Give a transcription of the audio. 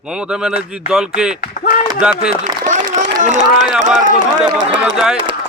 মমতা ব্যানার্জির দলকে যাতে পুনরায় আবার গদিতে বসানো যায়।